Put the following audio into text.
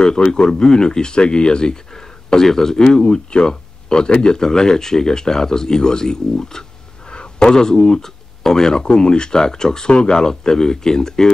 Olykor bűnök is szegélyezik, azért az ő útja az egyetlen lehetséges, tehát az igazi út. Az az út, amelyen a kommunisták csak szolgálattevőként.